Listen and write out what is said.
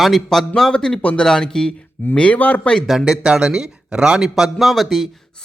రాణి పద్మావతిని పొందడానికి మేవార్పై దండెత్తాడని, రాణి పద్మావతి